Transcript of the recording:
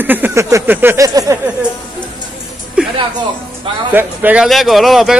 Cadê a coca? Pega ali agora, olha lá, pega.